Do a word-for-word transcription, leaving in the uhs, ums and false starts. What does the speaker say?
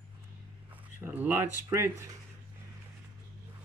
So light spread.